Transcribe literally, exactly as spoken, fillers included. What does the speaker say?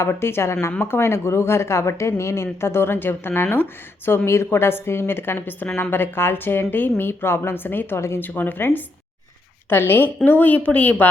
కాబట్టి చాలా నమ్మకమైన గురువుగారు కాబట్టి నేను ఇంత దూరం చెబుతున్నాను. సో మీరు కూడా స్క్రీన్ మీద కనిపిస్తున్న నంబర్కి కాల్ చేయండి, మీ ప్రాబ్లమ్స్ని తొలగించుకోండి ఫ్రెండ్స్. తల్లి, నువ్వు ఇప్పుడు ఈ.